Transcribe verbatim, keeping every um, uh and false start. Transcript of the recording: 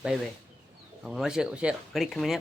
Bye bye. મળશે પછી ઘડીક ખમીને.